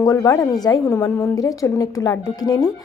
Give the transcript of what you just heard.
মঙ্গলবার আমি যাই হনুমান মন্দিরে। চলুন একটু লাড্ডু কিনে নিই।